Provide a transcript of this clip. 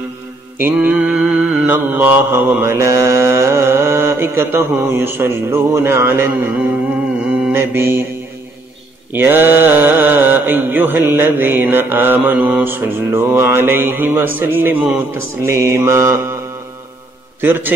ഇന്നല്ലാഹ വമലായികതഹു യുസല്ലൂന അലൻ നബി യാ അയ്യുഹല്ലദീന ആമനൂ സല്ലൂ അലൈഹി വസല്ലിമൂ തസ്ലീമാ. തീർച്ചയായും.